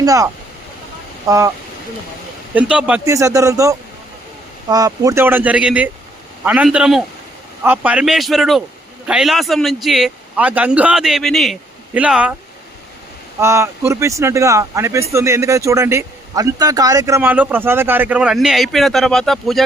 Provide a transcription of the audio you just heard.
ఎంతో భక్తి శ్రద్ధలతో పూర్తి అవ్వడం జరిగింది. అనంతరము ఆ పరమేశ్వరుడు కైలాసం నుంచి ఆ గంగాదేవిని ఇలా కురిపిస్తున్నట్టుగా అనిపిస్తుంది. ఎందుకంటే చూడండి, అంత కార్యక్రమాలు, ప్రసాద కార్యక్రమాలు అన్నీ అయిపోయిన తర్వాత పూజా.